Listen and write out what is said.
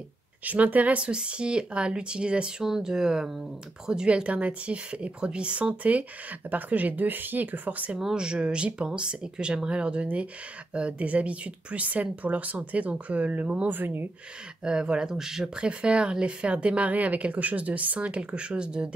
Je m'intéresse aussi à l'utilisation de produits alternatifs et produits santé parce que j'ai deux filles et que forcément j'y pense et que j'aimerais leur donner des habitudes plus saines pour leur santé. Donc le moment venu, voilà, donc je préfère les faire démarrer avec quelque chose de sain, quelque chose de